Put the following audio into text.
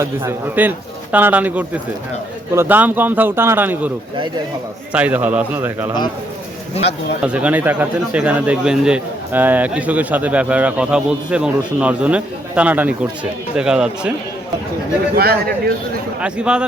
দিছে, টানাটানি করতেছে, বলো দাম কম থাকুক, টানাটানি করুক, চাহিদা ভালো আছে না? দেখ আলহামদুলিল্লাহ। যেখানেই তাকাচ্ছেন সেখানে দেখবেন যে কৃষকের সাথে ব্যাপারীরা কথা বলতেছে এবং রসুন নেওয়ার জন্য টানাটানি করছে দেখা যাচ্ছে। আজকে বাজার।